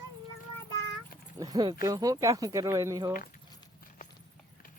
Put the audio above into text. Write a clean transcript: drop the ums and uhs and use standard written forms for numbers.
તું શું કામ કરવાની હો?